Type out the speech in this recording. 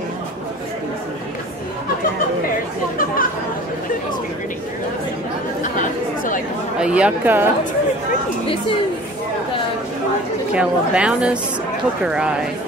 A yucca. Calibanus hookeri.